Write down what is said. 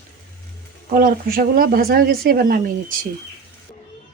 কলার খোসাগুলো ভাজা হয়ে গেছে, এবার নামিয়ে নিচ্ছি।